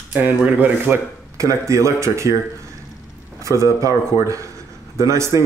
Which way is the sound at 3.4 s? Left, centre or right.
Right.